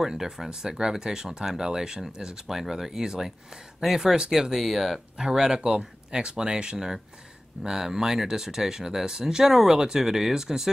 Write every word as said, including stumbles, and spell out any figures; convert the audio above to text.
Difference that gravitational time dilation is explained rather easily. Let me first give the uh, heretical explanation or uh, minor dissertation of this. In general relativity is considered